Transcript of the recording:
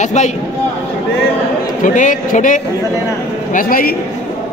बस भाई, छोटे छोटे बस भाई।